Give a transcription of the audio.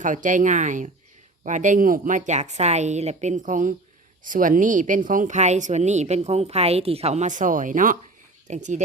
เข้าใจง่าย ว่าได้งบมาจากไสและเป็นของส่วนนี้เป็นของไผส่วนนี้เป็นของไผที่เขามาซอยเนาะจังสิ